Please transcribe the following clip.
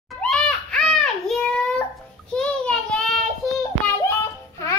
Where are you? Here.